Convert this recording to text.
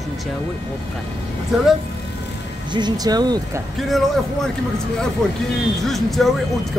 نتاوي وذكر. مثلا جوج نتاوي وذكر. كاينين الاخوان كما قلت عفوا، كاينين جوج نتاوي وذكر.